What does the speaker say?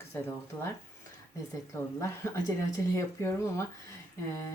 Güzel oldular. Lezzetli oldular. Acele acele yapıyorum ama.